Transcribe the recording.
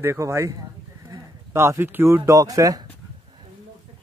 देखो भाई काफ़ी क्यूट डॉग्स है।